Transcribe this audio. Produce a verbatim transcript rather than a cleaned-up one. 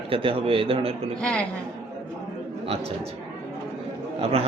আটকাতে হবে, এই ধরনের কোনো কিছু? হ্যাঁ হ্যাঁ। আচ্ছা আচ্ছা, আপনার।